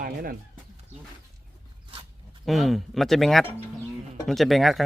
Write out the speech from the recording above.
างให้นั่น มันจะไปงัด มันจะไปงัดข้าง